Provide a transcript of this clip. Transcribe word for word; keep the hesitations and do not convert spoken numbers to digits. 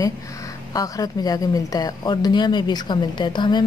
आखिरत में जाके मिलता है और दुनिया में भी इसका मिलता है। तो हमें।